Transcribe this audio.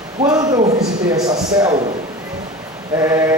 Quando eu visitei essa célula,